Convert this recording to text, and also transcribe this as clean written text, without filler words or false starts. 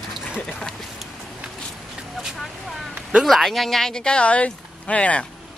Đứng lại ngay ngay trên cái ơi. Ngay nè.